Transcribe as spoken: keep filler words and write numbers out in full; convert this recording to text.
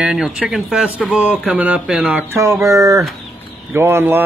Annual Chicken Festival coming up in October. Go online.